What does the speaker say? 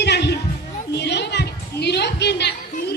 राहील. निरोप घेणार.